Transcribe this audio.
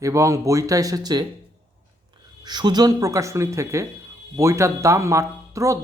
এবং বইটা এসেছে সুজন প্রকাশনী থেকে। বইটার দাম মাত্র।